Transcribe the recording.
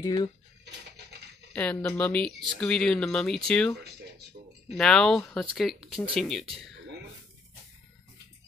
Doo and the Mummy, Scooby-Doo and the Mummy 2. Now, let's get continued.